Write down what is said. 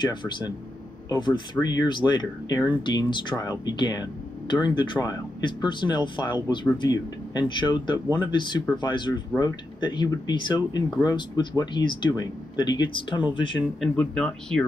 Jefferson. Over 3 years later, Aaron Dean's trial began. During the trial, his personnel file was reviewed and showed that one of his supervisors wrote that he would be so engrossed with what he is doing that he gets tunnel vision and would not hear.